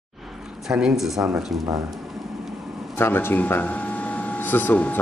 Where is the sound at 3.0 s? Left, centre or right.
Left.